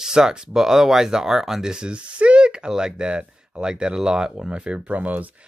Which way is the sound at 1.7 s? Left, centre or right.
Right.